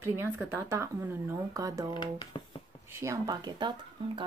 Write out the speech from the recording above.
Primească tata un nou cadou. Și am pachetat un cadou.